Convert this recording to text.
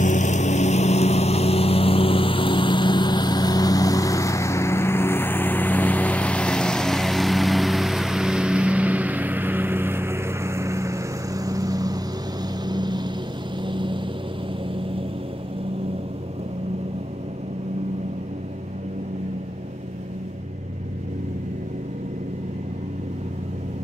(no speech)